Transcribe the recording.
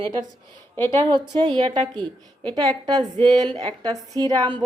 এটার হচ্ছে ইয়েটা কি, এটা একটা জেল, একটা সিরাম।